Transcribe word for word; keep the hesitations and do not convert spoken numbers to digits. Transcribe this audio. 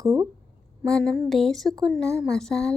మనం వేసుకున్న మసాలా.